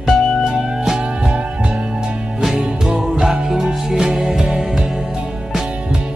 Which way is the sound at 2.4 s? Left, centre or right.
Centre.